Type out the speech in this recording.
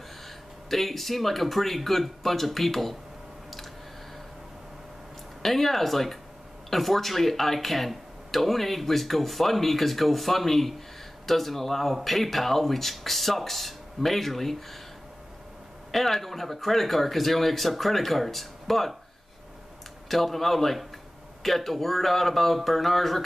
They seem like a pretty good bunch of people. And yeah, it's like, unfortunately, I can't donate with GoFundMe because GoFundMe doesn't allow PayPal, which sucks majorly. And I don't have a credit card because they only accept credit cards. But to help them out, like, get the word out about Bernard's.